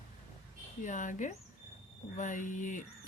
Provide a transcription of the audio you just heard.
ಯಾಗೆ YA.